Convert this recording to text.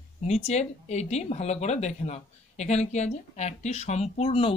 নিচের এইটি ভালো করে দেখে নাও। এখানে কি আছে? একটি সম্পূর্ণ।